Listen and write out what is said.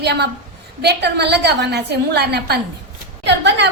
આમાં બેટરમાં લગાવવાના છે મૂળાના પાનને. બેટર બનાવ.